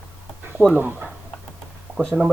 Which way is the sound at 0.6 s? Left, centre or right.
Right.